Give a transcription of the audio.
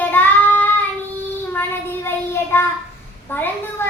நீ மனதில் வையடா, வளர்ந்து.